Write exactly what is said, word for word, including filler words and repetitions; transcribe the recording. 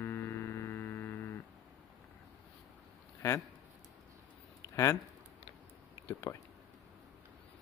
Hand. Hand. Deploy.